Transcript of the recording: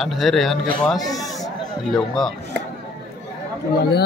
है रेहान के पास, लूंगा।